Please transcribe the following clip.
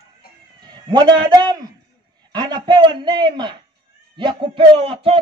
Mwanadamu anapewa neema ya kupewa watoto.